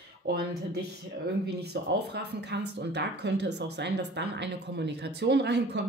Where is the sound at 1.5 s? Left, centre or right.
Right.